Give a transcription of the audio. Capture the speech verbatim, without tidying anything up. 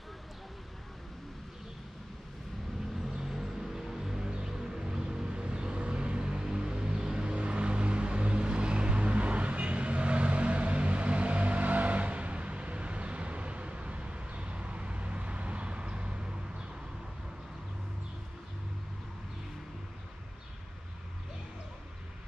(no speech)